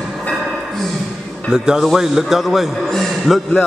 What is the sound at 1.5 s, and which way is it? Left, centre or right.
A man's voice, centre.